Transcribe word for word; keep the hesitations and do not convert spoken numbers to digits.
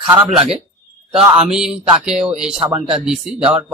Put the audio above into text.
খারাপ লাগে। তো আমি তাকেও এই সাবানটা দিছি, দেওয়ার পর।